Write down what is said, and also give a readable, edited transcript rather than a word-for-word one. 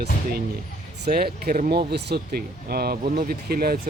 Частині. Це кермо висоти. Воно відхиляється.